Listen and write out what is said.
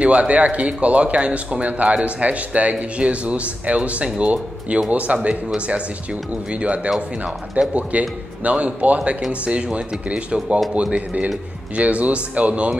Até aqui, coloque aí nos comentários hashtag Jesus é o Senhor e eu vou saber que você assistiu o vídeo até o final. Até porque não importa quem seja o anticristo ou qual o poder dele, Jesus é o nome.